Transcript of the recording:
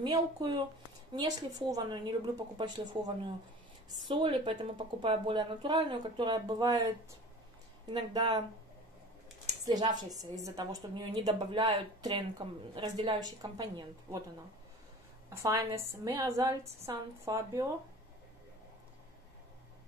Мелкую, не шлифованную, не люблю покупать шлифованную соли, поэтому покупаю более натуральную, которая бывает иногда слежавшейся из-за того, что в нее не добавляют разделяющий компонент. Вот она. Feines Meersalz San Fabio.